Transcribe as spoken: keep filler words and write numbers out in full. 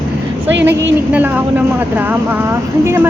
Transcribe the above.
So yun, nakikinig na lang ako ng mga drama. Hindi naman.